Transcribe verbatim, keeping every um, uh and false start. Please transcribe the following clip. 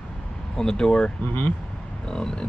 On the door. Mm-hmm. Um, and